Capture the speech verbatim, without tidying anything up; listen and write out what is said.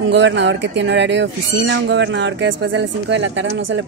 Un gobernador que tiene horario de oficina, un gobernador que después de las cinco de la tarde no se le